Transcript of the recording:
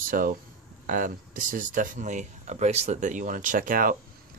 So this is definitely a bracelet that you want to check out.